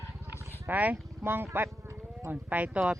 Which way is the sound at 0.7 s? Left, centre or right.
Right.